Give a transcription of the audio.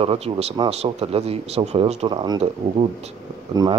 الراديو لسماع الصوت الذي سوف يصدر عند وجود الميعاد.